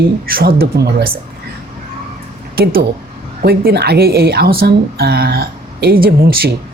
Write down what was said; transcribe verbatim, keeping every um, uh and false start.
সৌহার্দ্যপূর্ণ রয়েছে। কিন্তু কয়েকদিন আগেই এই আহসান, এই যে মুন্সি।